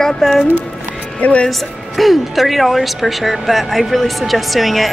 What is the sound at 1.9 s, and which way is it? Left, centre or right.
Speech, centre.